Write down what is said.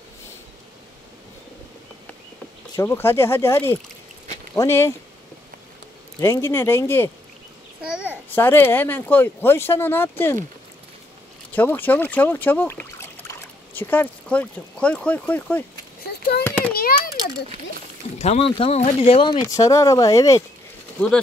Çabuk hadi hadi hadi. O ne? Rengi ne rengi? Sarı. Sarı, hemen koy. Koysana, ne yaptın? Çabuk çabuk çabuk çabuk. Çıkar, koy koy koy koy koy. Siz sonra niye almadık biz? Tamam tamam, hadi devam et. Sarı araba, evet. Bu da.